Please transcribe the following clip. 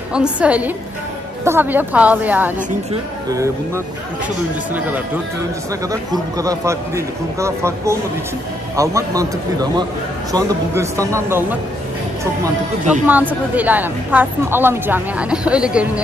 Onu söyleyeyim. Daha bile pahalı yani. Çünkü bundan 3 yıl öncesine kadar, 4 yıl öncesine kadar kur bu kadar farklı değildi. Kur bu kadar farklı olmadığı için almak mantıklıydı ama şu anda Bulgaristan'dan da almak çok mantıklı değil. Çok mantıklı değil aynen. Parfüm alamayacağım yani. Öyle görünüyor.